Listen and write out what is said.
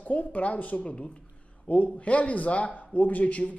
Comprar o seu produto ou realizar o objetivo.